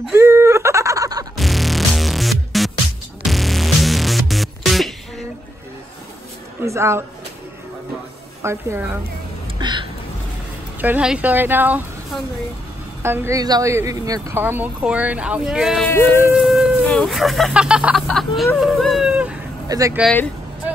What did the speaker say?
He's out. Bye, Piero. Jordan, how do you feel right now? Hungry. Hungry is all you're eating your caramel corn out here. Woo! Is it good?